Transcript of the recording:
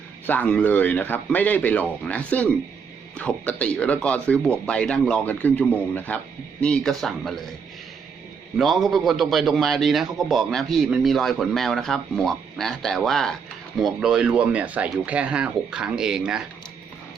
สั่งเลยนะครับ ไม่ได้ไปลองนะ ซึ่ง ปกติแล้วก็ซื้อหมวกใบนั่งลองกันครึ่งชั่วโมงนะครับ นี่ก็สั่งมาเลย น้องเขาเป็นคนตรงไปตรงมาดีนะเขาก็บอกนะพี่มันมีรอยขนแมวนะครับ หมวกนะ แต่ว่าหมวกโดยรวมเนี่ยใส่อยู่แค่5-6 ครั้งเองนะ